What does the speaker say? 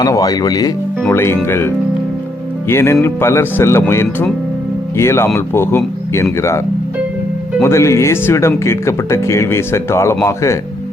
வாயில் வழியே நுழையுங்கள், ஏனெனில் பலர் செல்ல முயன்றும் இயலாமல் போகும் என்கிறார். முதலில் இயேசுவிடம் கேட்கப்பட்ட கேள்வியை சற்று ஆழமாக.